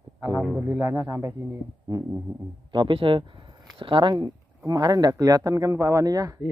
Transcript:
Alhamdulillahnya sampai sini. Tapi saya sekarang kemarin enggak kelihatan kan Pak Wani ya?